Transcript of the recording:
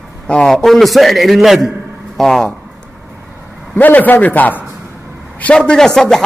Oon la soo celcelin laadii. Ma la fahmi taas? Shardiga saddex.